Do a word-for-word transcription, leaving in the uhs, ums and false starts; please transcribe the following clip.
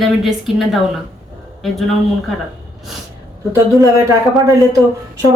দামি ড্রেস কিনে দাও না, এর জন্য আমার মন খারাপ। তো তোর দুলাভাই টাকা পাঠাইলে তো সব।